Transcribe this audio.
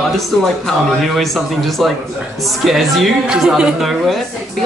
I just still like pounding, you know, when something just like scares you just out of nowhere.